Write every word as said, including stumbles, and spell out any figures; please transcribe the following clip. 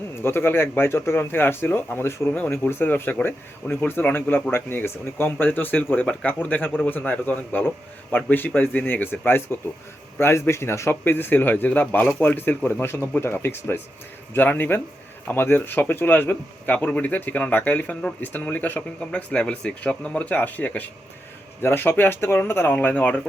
গতকালকে এক ভাই চট্টগ্রাম থেকে আসছিল আমাদের শোরুমে, উনি হোলসেল ব্যবসা করে। উনি হোলসেল অনেকগুলো প্রোডাক্ট নিয়ে গেছে। উনি কম প্রাইসে তো সেল করে, বাট কাপড় দেখার পরে বলছেন, না, এটা তো অনেক ভালো, বাট বেশি প্রাইস দিয়ে নিয়ে গেছে। প্রাইস কত? প্রাইস বেশি না, সব পেজে সেল হয়, যেগুলো ভালো কোয়ালিটি সেল করে নয়শো নব্বই টাকা ফিক্সড প্রাইস। যারা নেবেন আমাদের শপে চলে আসবেন কাপড় বিডিতে। ঠিকানা Dhaka elephant road, eastern Mallika shopping complex, level six, shop number হচ্ছে আশি একাশি। যারা শপে আসতে পারেন না, তারা অনলাইনে অর্ডার।